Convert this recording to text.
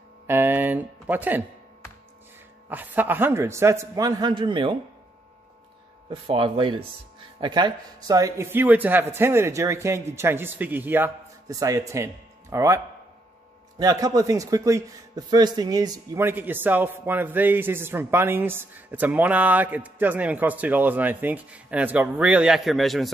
And by 10, 100. So that's 100 mil for 5 litres. Okay, so if you were to have a 10 litre jerry can, you'd change this figure here to say a 10. All right. Now, a couple of things quickly. The first thing is you want to get yourself one of these. This is from Bunnings. It's a Monarch. It doesn't even cost $2, I don't think. And it's got really accurate measurements.